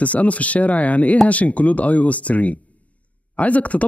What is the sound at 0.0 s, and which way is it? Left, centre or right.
Speech, left.